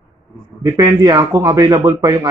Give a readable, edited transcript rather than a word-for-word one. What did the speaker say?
Depende yan kung available pa yung